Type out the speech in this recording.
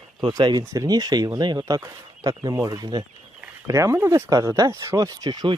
То цей він сильніший, і вони його так не можуть. Вони прямо люди скажуть, десь щось чуть-чуть.